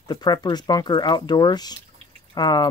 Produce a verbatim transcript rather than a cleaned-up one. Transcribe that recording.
The Prepper's Bunker Outdoors. Um,